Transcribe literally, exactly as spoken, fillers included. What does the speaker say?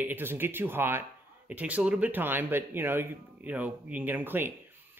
It doesn't get too hot. It takes a little bit of time, but you know, you, you know, you can get them clean.